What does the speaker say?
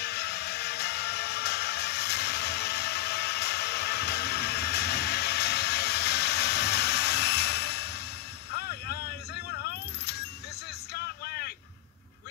Hi, is anyone home? This is Scott Lang.